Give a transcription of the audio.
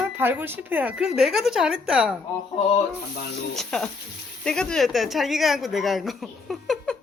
발골 실패야. 그래서 내가 더 잘했다. 어허, 참말로. 내가 더 잘했다. 자기가 한 거 내가 한 거.